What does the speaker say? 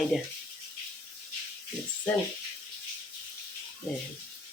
এটা দেখছেন? দেখেন।